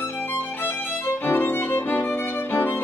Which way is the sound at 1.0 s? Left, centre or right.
Left.